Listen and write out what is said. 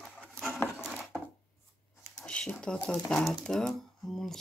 Și totodată